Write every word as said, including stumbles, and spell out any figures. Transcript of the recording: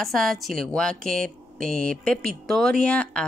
Chilhuaque, eh, pepitoria.